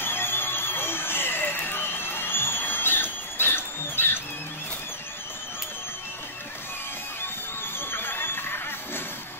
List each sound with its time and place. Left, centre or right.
0.0 s music: left
7.9 s music: left